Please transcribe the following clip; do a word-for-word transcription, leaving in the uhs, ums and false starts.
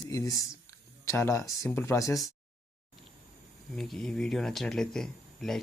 ఇది చాలా simple process. మీకు ఈ వీడియో నచ్చినట్లయితే లైక్.